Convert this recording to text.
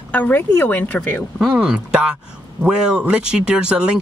A radio interview? That will literally, there's a link.